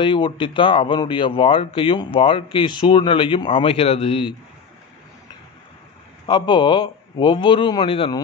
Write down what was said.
ஒட்டித்தான் அவனுடைய வாழ்க்கையும் வாழ்க்கை சூழ்நிலையும் அமைகிறது. அப்போது ஒவ்வொரு மனிதனும்.